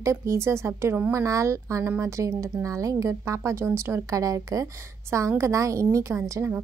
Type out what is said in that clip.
பீஸா சாப்பிட்டு ரொம்ப நாள் ஆன மாதிரி இருந்ததுனால இங்கே ஒரு பாப்பா ஜோன்ஸ்னு ஒரு கடை இருக்குது. ஸோ அங்கே தான் இன்றைக்கி வந்துட்டு நம்ம.